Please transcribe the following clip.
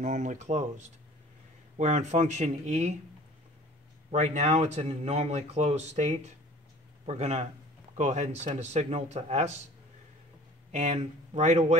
Normally closed. Where on function E, right now it's in a normally closed state. We're going to go ahead and send a signal to S, and right away.